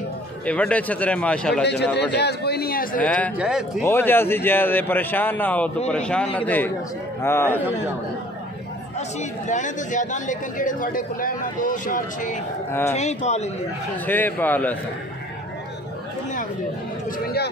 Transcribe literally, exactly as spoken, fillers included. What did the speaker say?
ये बड़े छतरे माशाअल्लाह जनाब, बड़े कोई नहीं है। हो जासी जायज़, परेशान ना हो तो परेशान ना थे। हाँ असी लेने तो ज्यादा, लेकिन जेड़े थोड़े कोल ना दो चार छे छे ही पा लेंगे, छे पा ले। कितने आखदे? पचवंजा।